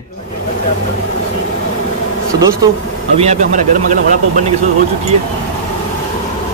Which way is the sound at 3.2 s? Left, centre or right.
Right.